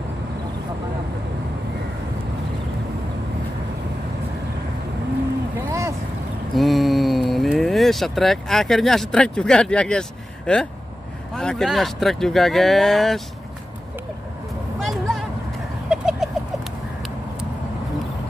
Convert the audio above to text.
Ini strike, akhirnya strike juga dia guys. Akhirnya strike juga guys.